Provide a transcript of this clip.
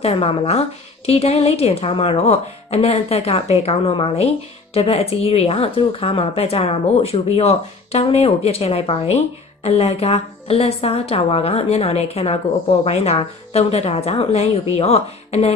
တန်ပါမလား။ဒီတိုင်းလိတ်တင်ထားမှတော့အနံ့အသက်ကဘယ်ကောင်းတော့မှလဲ။တပတ်အကြီးတွေကသူတို့ခါမှာပတ်ကြတာမို့ယူပြီးတော့တောင်းထဲကိုပြစ်ထည့်လိုက်ပါတယ်။အလကားအလက်စားတာဝါကမျက်နှာနဲ့ခန္ဓာကိုယ်အပေါ်ပိုင်းသာသုံးတတ်တာကြောင့်လှမ်းယူပြီးတော့အနံ